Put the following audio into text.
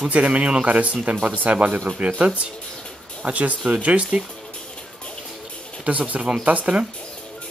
Funcție de meniul în care suntem, poate să aibă alte proprietăți. Acest joystick, putem să observăm tastele.